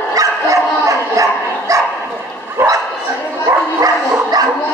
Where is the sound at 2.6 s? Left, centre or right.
Right.